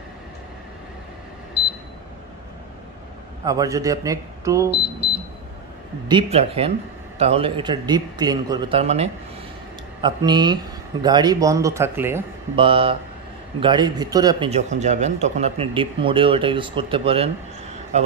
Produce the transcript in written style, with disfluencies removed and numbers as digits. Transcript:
আবার যদি আপনি একটু ডিপ রাখেন তাহলে এটা ডিপ ক্লিন করবে। তার মানে আপনি গাড়ি বন্ধ থাকলে বা গাড়ির ভিতরে আপনি যখন যাবেন তখন আপনি ডিপ মোডেও এটা ইউজ করতে পারেন।